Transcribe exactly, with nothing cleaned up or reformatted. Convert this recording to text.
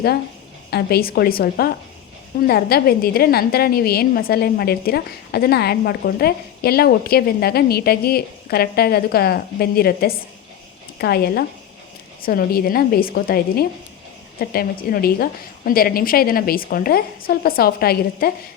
ಈಗ ಬೇಯಿಸ್ಕೊಳ್ಳಿ ಸ್ವಲ್ಪ. ಒಂದು ಅರ್ಧ ಬೆಂದಿದ್ರೆ ನಂತರ ನೀವು ಏನು ಮಸಾಲೆ ಮಾಡಿರ್ತೀರ ಅದನ್ನು ಆ್ಯಡ್ ಮಾಡಿಕೊಂಡ್ರೆ ಎಲ್ಲ ಒಟ್ಟಿಗೆ ಬೆಂದಾಗ ನೀಟಾಗಿ ಕರೆಕ್ಟಾಗಿ ಅದು ಕ ಬೆಂದಿರುತ್ತೆ ಕಾಯೆಲ್ಲ. ಸೊ ನೋಡಿ, ಇದನ್ನು ಬೇಯಿಸ್ಕೊತಾ ಇದ್ದೀನಿ. ತಟ್ಟೆ ಮುಚ್ಚಿ ನೋಡಿ, ಈಗ ಒಂದೆರಡು ನಿಮಿಷ ಇದನ್ನು ಬೇಯಿಸ್ಕೊಂಡ್ರೆ ಸ್ವಲ್ಪ ಸಾಫ್ಟಾಗಿರುತ್ತೆ.